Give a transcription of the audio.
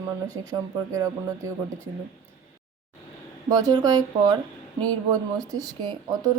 মানসিক সম্পর্কের অবনতিও ঘটেছিল। বছর কয়েক পর নির্বোধ মস্তিষ্কে অতর্কিত।